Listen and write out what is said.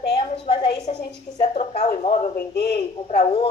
Temos, mas aí se a gente quiser trocar o imóvel, vender e comprar outro,